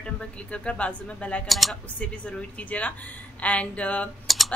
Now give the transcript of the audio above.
Button पर click कर बाजू में बेल आइकन आएगा, उससे भी ज़रूर कीजिएगा। एंड।